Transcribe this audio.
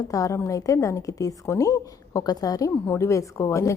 దారంనైతే దానికి తీసుకొని ఒకసారి ముడి వేసుకోవాలి.